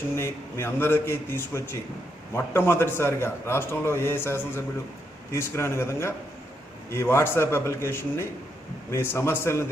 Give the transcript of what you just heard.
మీ అందరికీ తీసుకొచ్చి మొట్టమొదటిసారిగా రాష్ట్రంలో ఏ శాసనసభ్యుడు తీసుకురాని విధంగా ఈ వాట్సాప్ అప్లికేషన్ని మీ సమస్యలను.